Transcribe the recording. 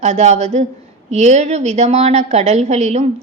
அதாவது 7 விதமான கடல்களிலும்.